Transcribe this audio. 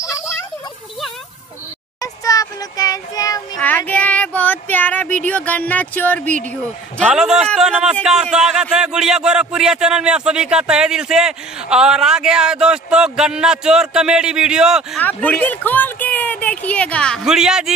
दोस्तों आप लोग कैसे हैं? आ गया है बहुत प्यारा वीडियो, गन्ना चोर वीडियो। हेलो दोस्तों नमस्कार, स्वागत है गुड़िया गोरखपुरिया चैनल में आप सभी का तहे दिल से। और आ गया है दोस्तों गन्ना चोर कॉमेडी वीडियो। आप दिल खोल के देखिएगा। गुड़िया जी।